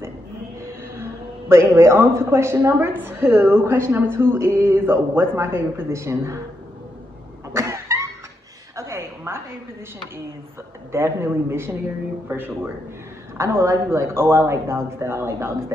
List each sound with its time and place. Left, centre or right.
1.5 s a woman's voice: right
7.5 s cough: right
8.7 s a sound: right
10.9 s a woman's voice: right
13.4 s a woman's voice: right